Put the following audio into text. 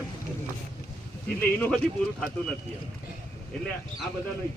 એટલે એનું હજી પૂરું થતું નથી એમ. એટલે આ બધાનો.